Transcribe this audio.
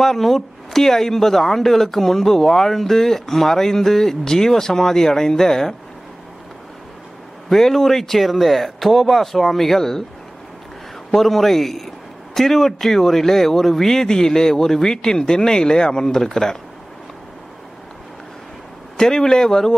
சுமார் 150 ஆண்டுகளுக்கு முன்பு வாழ்ந்து மறைந்து ஜீவசமாதி அடைந்த வேலூரைச் சேர்ந்த தோபா சுவாமிகள் ஒரு முறை திருவொற்றியூரிலே ஒரு வீதியிலே ஒரு வீட்டின் திண்ணையிலே அமர்ந்திருக்கிறார். தெருவிலே.